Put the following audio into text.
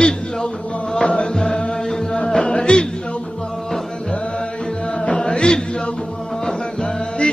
İllallah, la ilahe illallah, la ilahe illallah.